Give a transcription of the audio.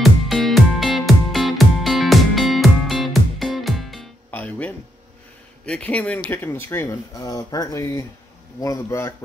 I win. It came in kicking and screaming. Apparently, one of the back